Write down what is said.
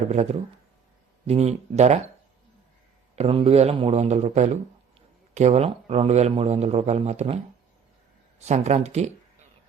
Brother. దీని ధర 2300 రూపాయలు, కేవలం 2300 రూపాయలు మాత్రమే. సంక్రాంతికి.